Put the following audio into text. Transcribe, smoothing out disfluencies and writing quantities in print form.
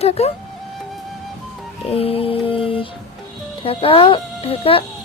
ঠেকাও, এই ঠেকাও ঠেকা।